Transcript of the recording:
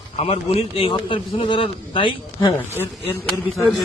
আমার বোনের এই হত্যার পিছনে যারা দায়ী, এর বিচার।